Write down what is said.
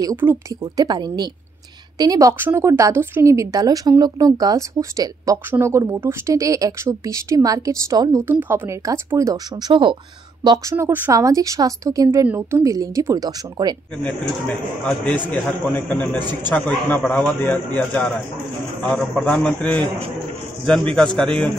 উপলব্ধি করতে পারেননি। তিনি বক্সনগর দ্বাদশ শ্রেণী বিদ্যালয় সংলগ্ন girls hostel, Boxanagar motor স্ট্যান্ডে 120টি মার্কেট স্টল নতুন ভবনের কাজ পরিদর্শন সহ বক্সনগর সামাজিক স্বাস্থ্য কেন্দ্রের নতুন বিল্ডিংটি পরিদর্শন করেন। नेतृत्व में आज देश के हर कोने कोने में शिक्षा को इतना बढ़ावा दिया जा रहा है और प्रधानमंत्री जन विकास।